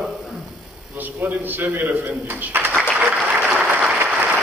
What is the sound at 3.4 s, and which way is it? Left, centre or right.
Applause, centre.